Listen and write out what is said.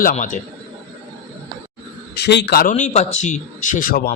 আমাদের, সেই কারণেই পাচ্ছি সেসব।